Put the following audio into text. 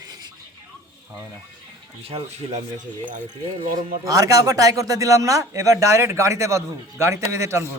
হবে না, বিশাল শিলা নিয়েছে যে আগে থেকে লরম মাটি। আর কাউকে ট্রাই করতে দিলাম না, এবার ডাইরেক্ট গাড়িতে বাঁধবো, গাড়িতে বেঁধে টানবো।